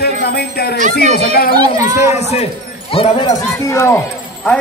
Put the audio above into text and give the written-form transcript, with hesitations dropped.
Eternamente agradecidos a cada uno de ustedes por haber asistido a